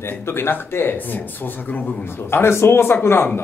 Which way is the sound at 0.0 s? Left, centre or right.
Left.